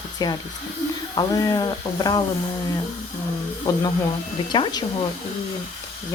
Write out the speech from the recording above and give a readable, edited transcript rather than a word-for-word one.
Спеціаліста. Але обрали ми одного дитячого, і